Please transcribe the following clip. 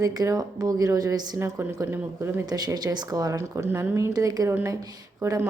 దగ్గర భోగి రోజు వేసిన కొన్ని కొన్ని ముగ్గులు మీతో షేర్ చేసుకోవాలనుకుంటున్నాను. మీ ఇంటి దగ్గర ఉన్నాయి కూడా.